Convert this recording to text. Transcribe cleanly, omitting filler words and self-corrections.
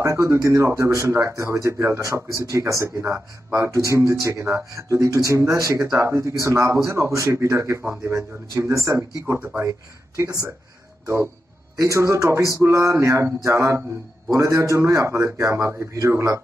আপনাকেও 2-3 দিন অবজারভেশন রাখতে হবে যে বিড়ালটা সবকিছু ঠিক আছে কিনা বা একটু ঝিম দিচ্ছে কিনা। যদি একটু ঝিম দেয় সেক্ষেত্রে আপনি যদি কিছু না বোঝেন অবশ্যই ব্রিডারকে ফোন দিবেন যে ঝিম দিচ্ছে আমি কি করতে পারি, ঠিক আছে। তো এই ছোট ছোট টপিকস গুলা নেওয়ার জানার বলে দেওয়ার জন্যই আপনাদেরকে আমার এই ভিডিওগুলো।